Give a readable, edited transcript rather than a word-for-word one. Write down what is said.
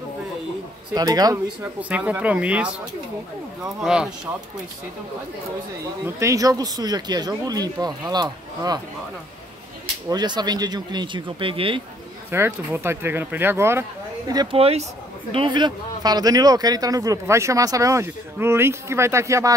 Tá ligado? Sem compromisso. Ó. No shopping, conhecer, tem um bocado de coisa aí, né? Não tem jogo sujo aqui, é jogo limpo, ó. Olha lá, ó. Hoje essa vendia de um clientinho que eu peguei, certo? Vou estar entregando pra ele agora. E depois, dúvida, fala: Danilo, eu quero entrar no grupo. Vai chamar, sabe onde? No link que vai estar aqui abaixo.